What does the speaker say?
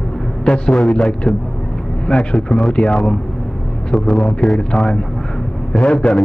That's the way we'd like to actually promote the album. It's over a long period of time. It has gotten.